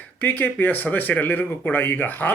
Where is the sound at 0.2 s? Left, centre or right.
Left.